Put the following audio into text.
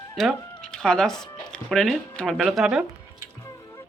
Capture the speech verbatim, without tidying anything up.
যাই হোক, খাওয়া দাওয়া করে নিই, আবার বেরোতে হবে।